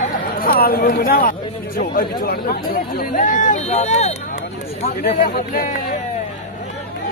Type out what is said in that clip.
थालबो Mona.